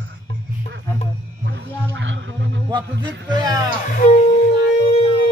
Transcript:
কতদিন।